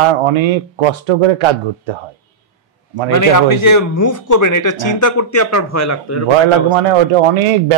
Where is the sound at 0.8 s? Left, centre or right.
Right.